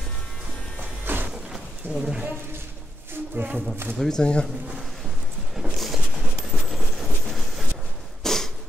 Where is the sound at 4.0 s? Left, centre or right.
Centre.